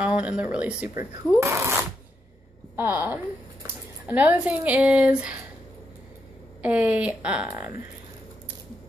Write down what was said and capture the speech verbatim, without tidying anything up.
And they're really super cool. Um, another thing is a um,